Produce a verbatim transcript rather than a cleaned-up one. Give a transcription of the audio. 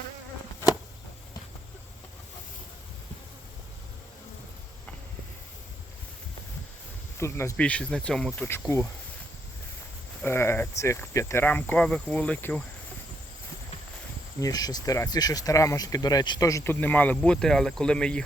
Тут у нас більшість на цьому точку е, цих п'ятирамкових вуликів, ніж шестира. Ці шестирамочки, до речі, теж тут не мали бути, але коли ми їх